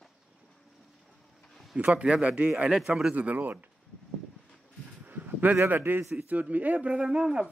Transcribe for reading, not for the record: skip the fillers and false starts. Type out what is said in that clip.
In fact, the other day, I led somebody to the Lord. Then the other day, he told me, "Hey, Brother Ng'ang'a,